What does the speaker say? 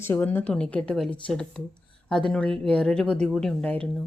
ചുവന്ന തുണിക്കെട്ട് വലിച്ചെടുത്തു. അതിനുള്ളിൽ വേറൊരു പൊതി കൂടി ഉണ്ടായിരുന്നു.